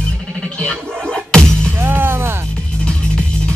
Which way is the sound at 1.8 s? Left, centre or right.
Right.